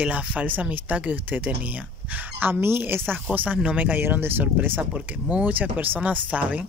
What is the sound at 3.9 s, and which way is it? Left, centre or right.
Speech, right.